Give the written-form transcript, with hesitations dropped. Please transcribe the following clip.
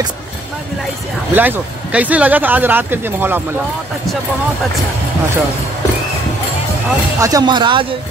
मैं भिलाई से। भिलाई से। कैसे लगा था आज रात के माहौल आप मतलब? बहुत अच्छा, बहुत अच्छा। अच्छा अच्छा, महाराज।